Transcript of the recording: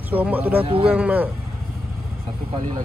Suara mak tu dah kurang, mak. Satu kali lagi.